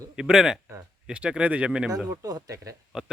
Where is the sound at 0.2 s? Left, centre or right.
Centre.